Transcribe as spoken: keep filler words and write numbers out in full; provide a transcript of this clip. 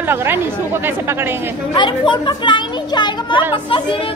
लग रहा है निशु को कैसे पकड़ेंगे। अरे फोन पकड़ा ही नहीं जाएगा, पक्का गिरेगा।